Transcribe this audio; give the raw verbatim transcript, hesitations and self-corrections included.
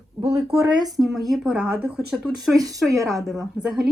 Були корисні мої поради, хоча тут що, що я радила? Взагалі.